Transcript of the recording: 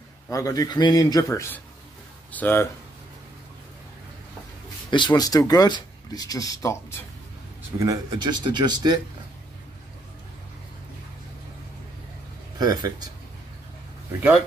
I've got to do chameleon drippers. So this one's still good, but it's just stopped. So we're going to adjust it. Perfect. Here we go.